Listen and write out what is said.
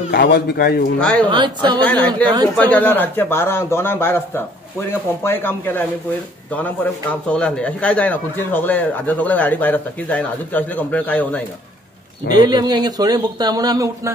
आवाज बी काय येवंक ना? काय कांयच आवाज काय ना. पंपा गेल्यार रातचे 12 2 भायर आसता. पयर हिंगा पंपाय काम केलें आमी, पयर 2 पर्यंत काम सगळें आसलें. अशें कांय जायना. खुर्चे सगळे हाजे सगळे गाडी भायर आसता, कितें जायना. अजून असले कंप्लेन कांय येवना हिंगा. डेली आमी हिंगा सोणे भोगता म्हणून आमी उठना.